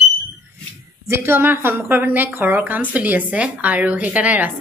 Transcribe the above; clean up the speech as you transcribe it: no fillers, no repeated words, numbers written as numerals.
যিহেতু আমাৰ সন্মুখৰ মানে ঘৰৰ কাম চলি আছে আৰু সেইকাৰণে ৰাস্তা।